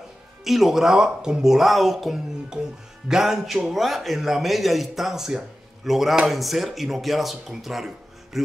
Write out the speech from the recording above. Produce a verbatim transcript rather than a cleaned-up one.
Y lograba con volados, con, con ganchos, ¿verdad? En la media distancia, lograba vencer y noquear a sus contrarios.